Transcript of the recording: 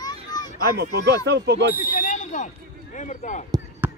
Ajmo, pogodi, samo pogodi. Ne mrdaj! Ne mrdaj!